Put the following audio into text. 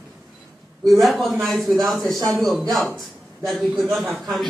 We recognize without a shadow of doubt that we could not have come.